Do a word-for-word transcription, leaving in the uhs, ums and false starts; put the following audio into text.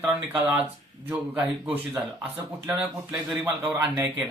मित्रांनो, निकाल आज जो काही घोषित झालं, असं कुठल्या ना कुठल्याही गरीब मालकावर अन्याय केला.